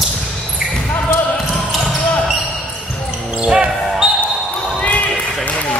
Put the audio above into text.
哇！整個面。